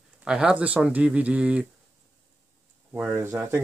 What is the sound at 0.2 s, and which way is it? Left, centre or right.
Speech, centre.